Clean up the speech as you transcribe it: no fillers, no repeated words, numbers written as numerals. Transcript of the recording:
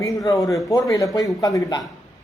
அப்படின்ற ஒரு போர்வையில் போய் உட்கார்ந்துக்கிட்டாங்க.